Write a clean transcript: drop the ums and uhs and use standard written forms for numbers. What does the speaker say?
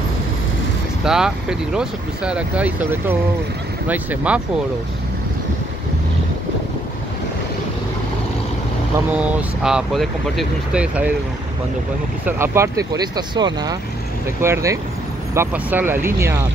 Está peligroso cruzar acá y sobre todo no hay semáforos. Vamos a poder compartir con ustedes a ver cuando podemos cruzar. Aparte, por esta zona, recuerden, va a pasar la línea.